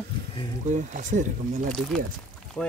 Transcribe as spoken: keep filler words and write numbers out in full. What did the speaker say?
কই আছে এরকম মেলা দিকে আছে।